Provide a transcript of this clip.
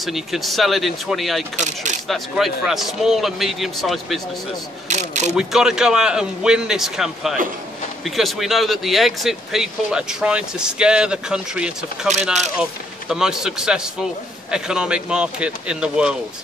And you can sell it in 28 countries. That's great for our small and medium-sized businesses. But we've got to go out and win this campaign, because we know that the exit people are trying to scare the country into coming out of the most successful economic market in the world.